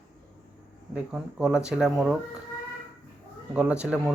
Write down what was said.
দেখুন গলা ছেলা মোরগ, গলা ছেলা মোরগ।